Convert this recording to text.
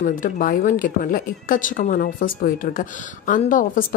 வந்துட்டு by one get ஒன்ல எக்கச்சக்கமான ஆஃபர்ஸ் போயிட்டுருக்கு. அந்த ஆஃபர்ஸ்.